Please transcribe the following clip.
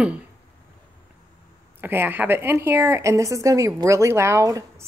Okay, I have it in here, and this is going to be really loud.